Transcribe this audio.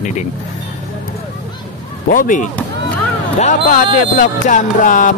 Niding. Bobby dapat diblok Chandra.